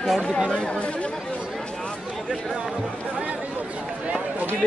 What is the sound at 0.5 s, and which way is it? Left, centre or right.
Speech, left.